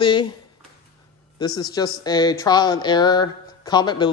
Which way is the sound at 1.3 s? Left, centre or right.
Centre.